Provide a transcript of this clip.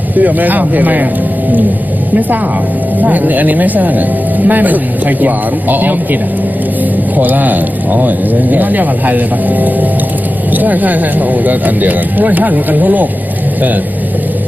พี่ยังไม่ได้ อ้าว ทำเพลง ทำไมอ่ะไม่ทราบเหรอ นี่อันนี้ไม่ซ่าเนี่ย ไม่หมายถึงเคยกิน หวาน อ๋อ ที่อังกฤษอ่ะ โคล่าอ๋อ ยี่ห้อเดียวกับไทยเลยปะ ใช่ใช่ใช่เขาก็อันเดียวกัน รสชาติเหมือนกันทั่วโลก ใช่